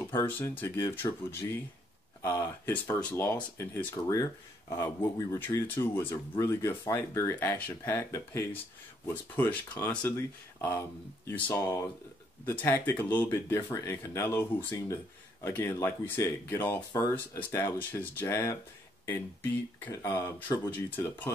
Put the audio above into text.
Person to give Triple G his first loss in his career. What we were treated to was a really good fight, very action-packed. The pace was pushed constantly. You saw the tactic a little bit different in Canelo, who seemed to, again, like we said, get off first, establish his jab, and beat Triple G to the punch.